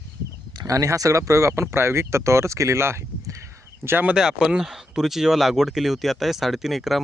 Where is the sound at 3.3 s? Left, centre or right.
Right.